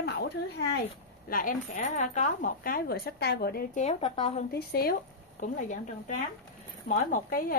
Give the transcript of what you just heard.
Mẫu thứ hai là em sẽ có một cái vừa xách tay vừa đeo chéo, to to hơn tí xíu, cũng là dạng tròn trám. Mỗi một cái.